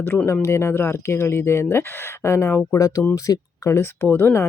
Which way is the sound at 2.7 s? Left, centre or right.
Left.